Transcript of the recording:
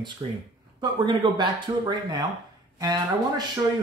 Screen. But we're going to go back to it right now, and I want to show you